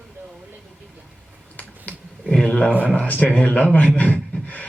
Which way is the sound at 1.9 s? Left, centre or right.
Left.